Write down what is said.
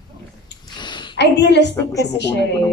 Idealistic kasi siya eh.